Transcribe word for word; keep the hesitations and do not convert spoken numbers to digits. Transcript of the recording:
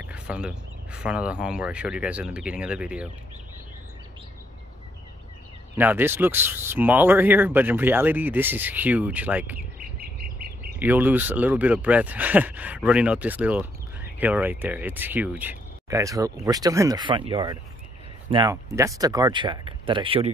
From the front of the home where I showed you guys in the beginning of the video. Now this looks smaller here, but in reality this is huge. Like, you'll lose a little bit of breath running up this little hill right there. It's huge. Guys, so we're still in the front yard. Now, that's the guard shack that I showed you.